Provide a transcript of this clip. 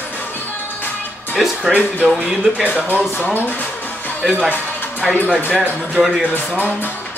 It's crazy though, when you look at the whole song, it's like how you like that majority of the song.